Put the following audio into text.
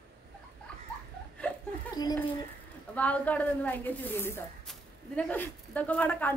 കിളിമീൻ. അപ്പൊ ആൾക്കവിടെ നിന്ന് ഭയങ്കര ചിരിയുണ്ട് കേട്ടോ. ഇതൊക്കെ പാടെ.